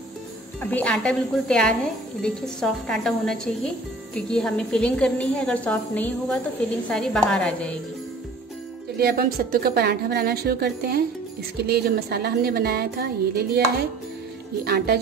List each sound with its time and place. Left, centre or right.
0.6 s a woman's voice: centre
8.9 s a woman's voice: right
14.6 s a woman's voice: right